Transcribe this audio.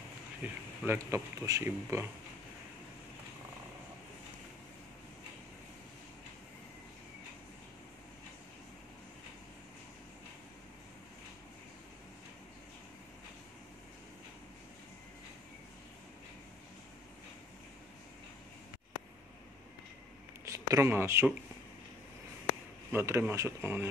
Laptop Toshiba. Strom masuk, baterai masuk teman-teman.